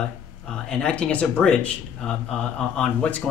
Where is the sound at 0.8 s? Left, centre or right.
Left.